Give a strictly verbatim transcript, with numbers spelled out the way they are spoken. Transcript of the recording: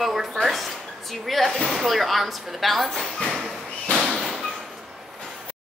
Forward first, so you really have to control your arms for the balance.